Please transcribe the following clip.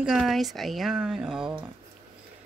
Guys, ayan, oh.